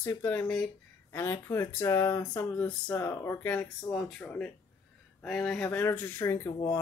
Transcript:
Soup that I made, and I put some of this organic cilantro in it, and I have energy drink and water.